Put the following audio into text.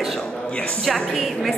Yes. Jackie.